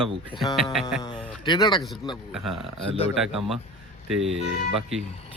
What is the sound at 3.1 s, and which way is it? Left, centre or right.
Speech, centre.